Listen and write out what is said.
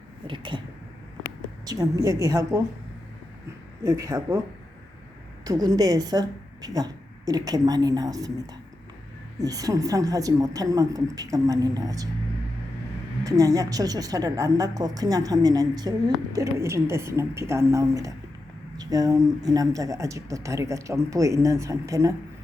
이렇게 지금 여기하고 여기하고 두 군데에서 피가 이렇게 많이 나왔습니다. 이 상상하지 못할 만큼 피가 많이 나오죠. 그냥 약초 주사를 안 놨고 그냥 하면은 절대로 이런 데서는 피가 안 나옵니다. 지금 이 남자가 아직도 다리가 좀 부어 있는 상태는.